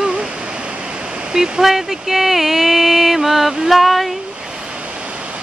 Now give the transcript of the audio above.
We play the game of life.